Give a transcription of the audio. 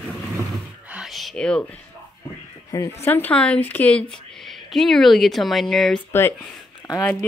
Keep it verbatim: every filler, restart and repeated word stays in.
Oh, shoot. And sometimes, kids, Junior really gets on my nerves, but I gotta do.